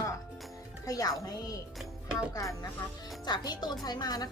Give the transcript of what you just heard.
เขย่าให้เข้ากันนะคะ จากที่ตูนใช้มานะคะ